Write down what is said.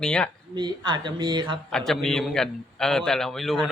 นี้ มีอาจจะมีครับ อาจจะมีเหมือนกัน เออ แต่เราไม่รู้